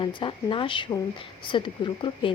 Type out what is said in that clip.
नाश होऊन सद्गुरुकृपेने.